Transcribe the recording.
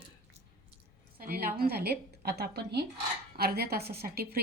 मसाले लावून झालेत. आता आपण हे अर्ध्या तासासाठी फ्रीज.